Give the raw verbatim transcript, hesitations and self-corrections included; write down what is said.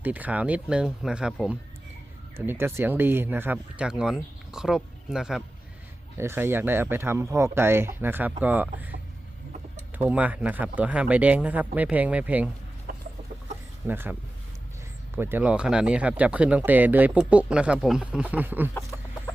ติดขาวนิดนึงนะครับผม ตัวนี้ก็เสียงดีนะครับ จากหงอนครบนะครับ ใครอยากได้เอาไปทำพ่อไก่นะครับ ก็ โทรมานะครับ ตัวห้าใบแดงนะครับ ไม่แพงไม่แพง นะครับ กว่าจะหล่อขนาดนี้ครับ จับขึ้นตั้งแต่เดือยปุ๊บปุ๊นะครับผม